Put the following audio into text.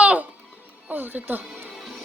됐다.